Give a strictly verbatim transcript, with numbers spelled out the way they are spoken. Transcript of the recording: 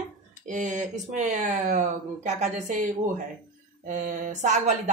ये इसमें क्या कहा, जैसे वो है ए, साग वाली।